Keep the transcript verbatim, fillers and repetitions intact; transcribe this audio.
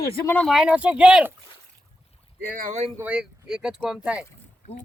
ડોશી મને મારી નાખશે ઘેર. એ હવે એમ કે ભાઈ એક જ કોમ થાય. તું.